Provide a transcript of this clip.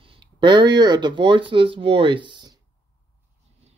Barrier of the Voiceless Voice.